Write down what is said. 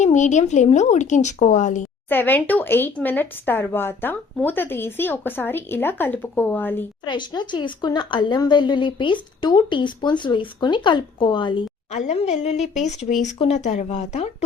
Medium ఫ్లేమ్లో ఉడికించుకోవాలి. 7 to 8 minutes తర్వాత మూత తీసి ఒకసారి ఇలా కలుపుకోవాలి. ఫ్రెష్గా చేసుకున్న అల్లం వెల్లుల్లి paste 2 tea spoons వేసుకుని కలుపుకోవాలి. అల్లం వెల్లుల్లి పేస్ట్ వేసుకున్న తర్వాత